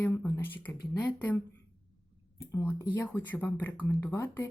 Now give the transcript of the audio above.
В наші кабінети. От, і я хочу вам порекомендувати.